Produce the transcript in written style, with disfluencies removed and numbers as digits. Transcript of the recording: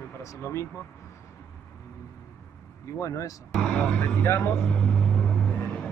Para hacer lo mismo. Y bueno, eso, nos retiramos.